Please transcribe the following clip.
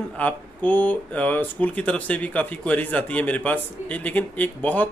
आपको स्कूल की तरफ से भी काफ़ी क्वेरीज आती हैं मेरे पास, लेकिन एक बहुत